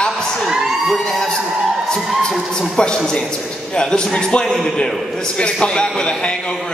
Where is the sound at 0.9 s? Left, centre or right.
Centre.